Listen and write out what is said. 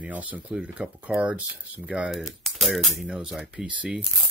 He also included a couple cards, some guy, player that he knows IPC.